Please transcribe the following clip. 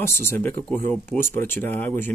Ossos. Rebeca correu ao poço para tirar água.